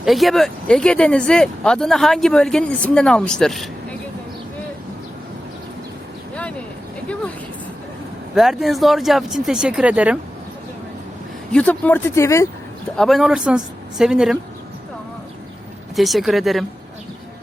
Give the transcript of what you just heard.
Ege Denizi adını hangi bölgenin isminden almıştır? Ege Denizi, yani Ege bölgesi. Verdiğiniz doğru cevap için teşekkür ederim. YouTube Murti TV abone olursanız sevinirim. Tamam. Teşekkür ederim.